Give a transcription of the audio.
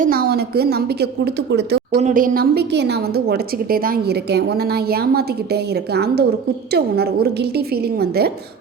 நான் உனக்கு நம்பிக்கை கொடுத்து கொடுத்து உன்னுடைய நம்பிக்கையை நான் வந்து உடச்சிக்கிட்டே தான் இருக்கேன், உன்னை நான் ஏமாற்றிக்கிட்டே இருக்கேன். அந்த ஒரு குற்ற உணர்வு, ஒரு கில்ட்டி ஃபீலிங் வந்து